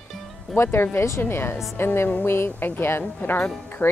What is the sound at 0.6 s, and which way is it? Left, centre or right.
Speech, left.